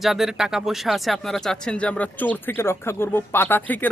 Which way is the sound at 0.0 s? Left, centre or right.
Centre.